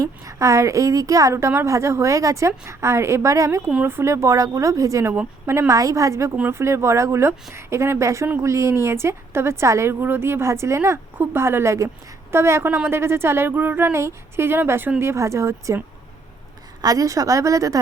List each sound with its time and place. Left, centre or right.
0.0 s a woman's voice: right
15.1 s a woman's voice: right
16.8 s speech: right